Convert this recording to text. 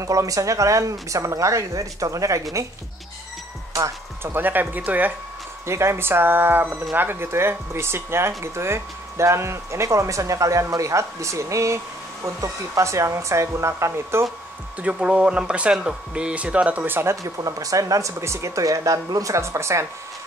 Kalau misalnya kalian bisa mendengar gitu ya, contohnya kayak gini. Nah, contohnya kayak begitu ya. Jadi kalian bisa mendengar gitu ya berisiknya gitu ya. Dan ini kalau misalnya kalian melihat di sini untuk kipas yang saya gunakan itu 76% tuh. Di situ ada tulisannya 76% dan seberisik itu ya, dan belum 100%.